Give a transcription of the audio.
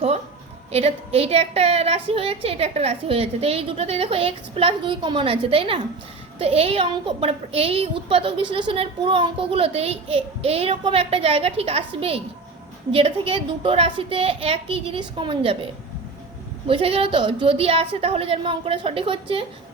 এইটা একটা রাশি হয়ে যাচ্ছে, এটা একটা রাশি হয়ে যাচ্ছে। তো এই দুটোতেই দেখো এক্স প্লাস 2 কমন আছে, তাই না? তো এই অঙ্ক মানে এই উৎপাদক বিশ্লেষণের পুরো অঙ্কগুলোতেই এইরকম একটা জায়গা ঠিক আসবেই, যেটা থেকে দুটো রাশিতে একই জিনিস কমন যাবে। বোঝা গেল তো? যদি আসে তাহলে জানবো অঙ্কটা সঠিক হচ্ছে।